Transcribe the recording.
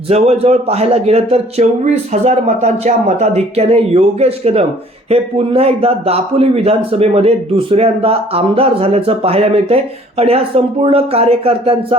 जवळजवळ पाहायला गेलं तर 24,000 मतांच्या मताधिक्याने योगेश कदम हे पुन्हा एकदा दापोली विधानसभेमध्ये दुसऱ्यांदा आमदार झाल्याचं पाहायला मिळतंय आणि हा संपूर्ण कार्यकर्त्यांचा.